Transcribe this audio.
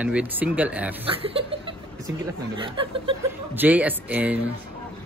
With single F. Single F lang, di ba? J as in.